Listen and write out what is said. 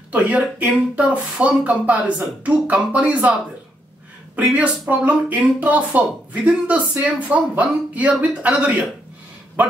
So here inter-firm comparison, two companies are there. Previous problem intra-firm, within the same firm, one year with another year. But